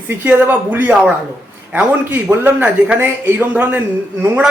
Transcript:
শিখিয়ে দেওয়া বুলি আওড়ালো। এমনকি বললাম না, যেখানে এইরকম ধরনের নোংরা।